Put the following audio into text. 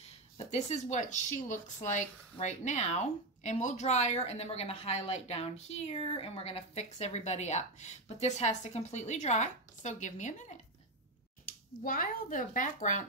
But this is what she looks like right now. And we'll dry her, and then we're going to highlight down here, and we're going to fix everybody up. But this has to completely dry, so give me a minute. While the background